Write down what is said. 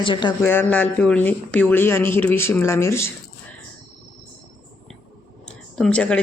याच्यात टाकूया लाल, पिवळी आणि हिरवी शिमला मिर्च. तुमच्याकडे.